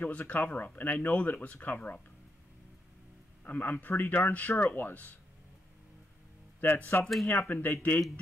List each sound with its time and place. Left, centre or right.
0.0 s speech: left
3.4 s speech: left
6.9 s speech: left